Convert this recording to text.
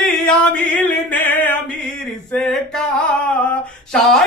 आमिल ने अमीर से कहा, शायर।